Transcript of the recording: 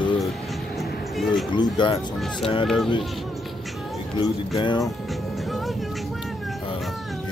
Little glue dots on the side of it. They glued it down.